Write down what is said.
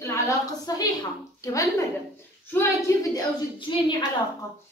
العلاقة الصحيحة. كمان مرة، شو كيف بدي أوجد، شو يعني علاقة؟